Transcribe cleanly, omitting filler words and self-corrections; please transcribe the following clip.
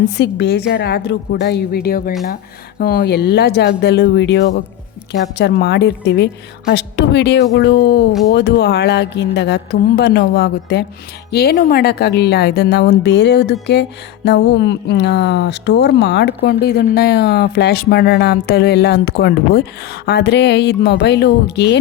ಮನ್ಸಿಗೆ ಬೇಜಾರಾದರೂ ಕೂಡ ಈ ವಿಡಿಯೋಗಳನ್ನ ಎಲ್ಲ ಜಾಗದಲ್ಲೂ ವಿಡಿಯೋ ಕ್ಯಾಪ್ಚರ್ ಮಾಡಿರ್ತೀವಿ. ಅಷ್ಟು ವಿಡಿಯೋಗಳು ಹೋದವು ಹಾಳಾಗಿ ಅಂದಾಗ ತುಂಬ ನೋವಾಗುತ್ತೆ. ಏನೂ ಮಾಡೋಕ್ಕಾಗಲಿಲ್ಲ. ಇದನ್ನು ಒಂದು ಬೇರೆಯದಕ್ಕೆ ನಾವು ಸ್ಟೋರ್ ಮಾಡಿಕೊಂಡು ಇದನ್ನು ಫ್ಲ್ಯಾಶ್ ಮಾಡೋಣ ಅಂತಲೂ ಎಲ್ಲ ಅಂದ್ಕೊಂಡ್ವಿ. ಆದರೆ ಇದು ಮೊಬೈಲು ಏನು.